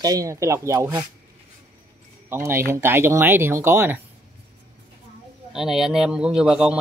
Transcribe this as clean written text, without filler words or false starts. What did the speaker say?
Cái lọc dầu ha. Con này hiện tại trong máy thì không có rồi nè. Cái này anh em cũng như bà con.